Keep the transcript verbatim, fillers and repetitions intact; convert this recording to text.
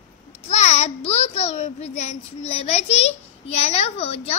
Flag blue color represents liberty, yellow for justice.